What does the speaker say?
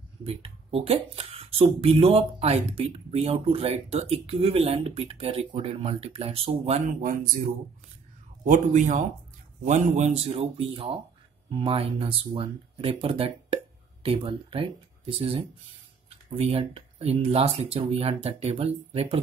bit. Okay, so below of ith bit we have to write the equivalent bit pair recoded multiplier. So 1 1 0, what we have? 1 1 0, we have minus 1. Refer that table, right? This is it. We had in last lecture we had that table. Refer.